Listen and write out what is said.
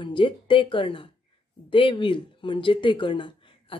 म्हणजे ते करणार. They will म्हणजे ते करणार.